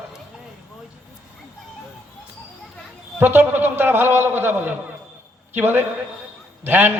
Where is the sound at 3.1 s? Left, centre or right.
Right.